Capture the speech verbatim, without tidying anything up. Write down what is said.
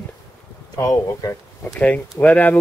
Oh, okay. Okay, let out a